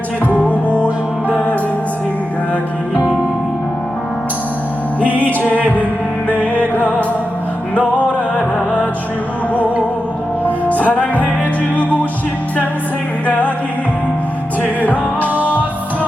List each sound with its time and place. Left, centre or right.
0.4 s music: left
4.9 s music: left
9.5 s music: left
13.2 s music: left
14.6 s music: left